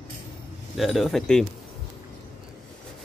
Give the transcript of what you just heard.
Để đỡ phải tìm.